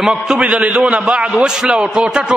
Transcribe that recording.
مکتوب یې د لیدو نه بعد وشله او ټوټه.